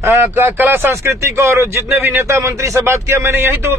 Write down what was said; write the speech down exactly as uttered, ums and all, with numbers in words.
कला सांस्कृतिक और जितने भी नेता मंत्री से बात किया, मैंने यही तो।